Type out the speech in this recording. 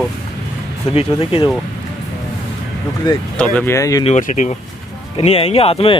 तो बीच में देखिए जो रुक देख। तो अभी हम यहाँ यूनिवर्सिटी में नहीं आएंगे हाथ में।